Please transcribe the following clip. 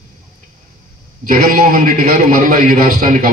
జగన్మోహన్ రెడ్డి గారు మరలా ఈ రాష్ట్రానికి.